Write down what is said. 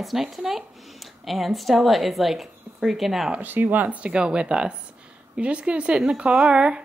Night tonight, and Stella is like freaking out. She wants to go with us. You're just gonna sit in the car.